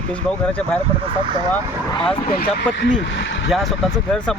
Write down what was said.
रुपेश भाऊ घराच्या बाहेर पडत असतात तेव्हा आज त्यांच्या पत्नी ह्या स्वतःचं घर सांभाळत.